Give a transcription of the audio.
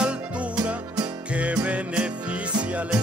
Altura que beneficia al